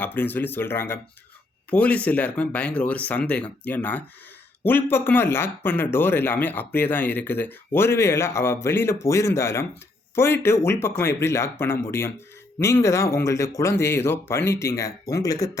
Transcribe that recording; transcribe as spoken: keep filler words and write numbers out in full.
அப்படின்னு சொல்லி சொல்கிறாங்க. போலீஸ் எல்லாருக்குமே பயங்கர ஒரு சந்தேகம். ஏன்னா உள்பக்கமாக லாக் பண்ண டோர் எல்லாமே அப்படியே தான் இருக்குது. ஒருவேளை அவள் வெளியில் போயிருந்தாலும் போயிட்டு உள்பக்கமாக எப்படி லாக் பண்ண முடியும்? நீங்கள் தான் உங்களுடைய குழந்தையை ஏதோ பண்ணிட்டீங்க, உங்களுக்கு.